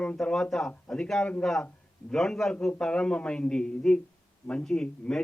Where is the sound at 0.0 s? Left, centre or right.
Centre.